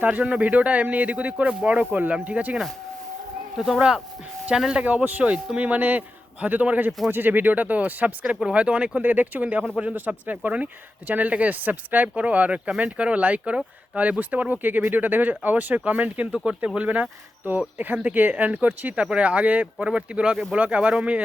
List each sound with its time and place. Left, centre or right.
0.0 s speech: centre
3.8 s speech: centre
20.3 s speech: centre
20.6 s speech: centre